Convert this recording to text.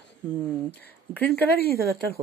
Green colour ही ज़्यादातर।